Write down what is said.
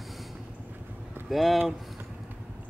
Down.